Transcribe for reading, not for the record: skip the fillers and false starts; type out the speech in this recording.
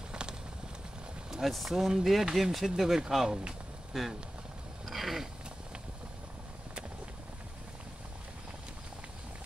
আর চুন দিয়ে ডিম সিদ্ধ করে খাওয়া হবে। হ্যাঁ।